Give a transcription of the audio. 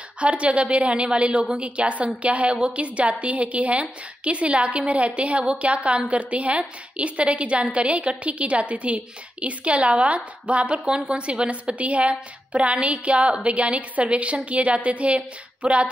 हर जगह पे रहने वाले लोगों की क्या संख्या है, वो किस जाति है के हैं, किस इलाके में रहते हैं, वो क्या काम करते हैं, इस तरह की जानकारियाँ इकट्ठी की जाती थी। इसके अलावा वहाँ पर कौन कौन सी वनस्पति है, प्राणी क्या वैज्ञानिक सर्वेक्षण किए जाते थे, पुरातन।